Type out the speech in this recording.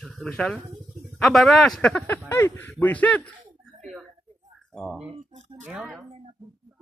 Rizal? Ah, Baras! Ay, buisit! Oh.